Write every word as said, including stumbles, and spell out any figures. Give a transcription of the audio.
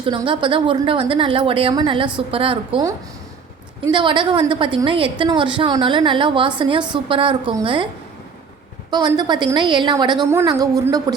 அப்போ தான் உருண்டை வந்து நல்லா உடையாமல் நல்லா சூப்பராக இருக்கும். இந்த வடகம் வந்து பார்த்திங்கன்னா எத்தனை வருஷம் ஆனாலும் நல்லா வாசனையாக சூப்பராக இருக்குங்க. இப்போ வந்து பார்த்திங்கன்னா எல்லா வடகமும் நாங்கள் உருண்டை பிடிச்சி.